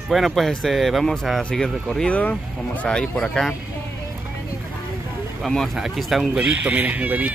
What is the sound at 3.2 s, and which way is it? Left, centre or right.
Speech, centre.